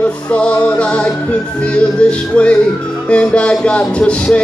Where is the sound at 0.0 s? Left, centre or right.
Left.